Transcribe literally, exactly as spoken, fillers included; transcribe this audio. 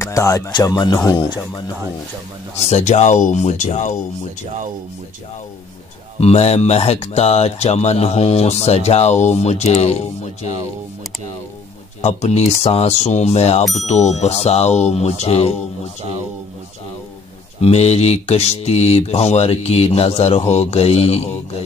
महकता चमन हूँ, सजाओ मुझे। मैं महकता चमन हूँ, सजाओ मुझे। अपनी सांसों में अब तो बसाओ मुझे। मेरी कश्ती भंवर की नजर हो गई।